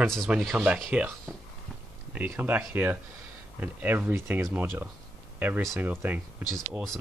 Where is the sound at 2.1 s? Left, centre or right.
Right.